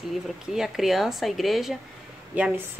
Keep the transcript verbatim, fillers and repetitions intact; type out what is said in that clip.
Livro aqui, A Criança, a Igreja e a Missão.